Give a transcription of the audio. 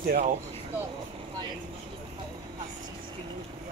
Der auch.